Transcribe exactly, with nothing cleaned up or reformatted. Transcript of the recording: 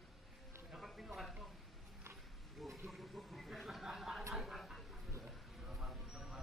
Dapat binuhat mo.